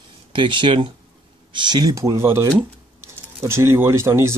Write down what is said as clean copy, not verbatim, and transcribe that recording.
Päckchen Chili-Pulver drin. Das Chili wollte ich da nicht so.